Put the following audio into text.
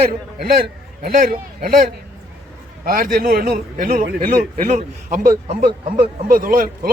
2000 2000 2000 1800 800 800 800 800 50 50 50 50 900.